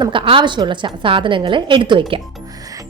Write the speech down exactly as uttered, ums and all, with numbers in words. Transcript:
നമുക്ക് ആവശ്യമുള്ള സാധനങ്ങൾ എടുത്തു വയ്ക്കാം.